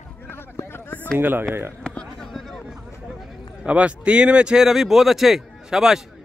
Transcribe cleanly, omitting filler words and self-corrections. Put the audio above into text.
Single आ गया यार। शाबाश, 3 में 6 रवि, बहुत अच्छे, शाबाश।